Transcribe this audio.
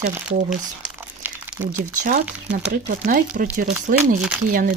В когось у дівчат, наприклад, навіть про ті рослини, які я не